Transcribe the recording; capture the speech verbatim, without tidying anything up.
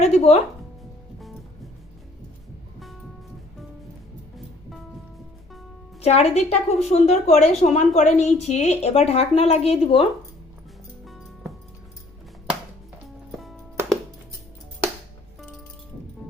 দিব। চারিদিকটা খুব সুন্দর করে সমান করে নিয়েছি। এবার ঢাকনা লাগিয়ে দিব।